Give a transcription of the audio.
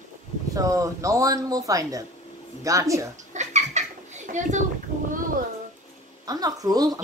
So no one will find it. Gotcha. You're so cruel. I'm not cruel.